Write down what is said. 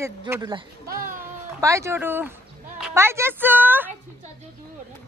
जोडुलाई by, जोडु by, जेसु।